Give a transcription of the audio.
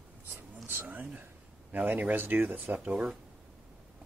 That's the one side. Now any residue that's left over,